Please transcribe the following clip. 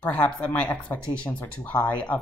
Perhaps my expectations are too high of